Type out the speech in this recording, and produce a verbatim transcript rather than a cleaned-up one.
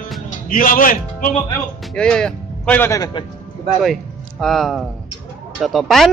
Gila boy. Mau mau ayo. Yo yo yo. Koi koi koi koi. Koi. Ah. Totopan.